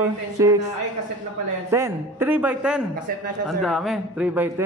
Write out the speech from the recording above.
6, Ay, cassette na pala yan. 10. 3 by 10. Cassette na siya, sir. Ang dami. 3 by 10.